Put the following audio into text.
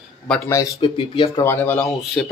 But मैं इस पर PPF करवाने वाला हूँ। उससे।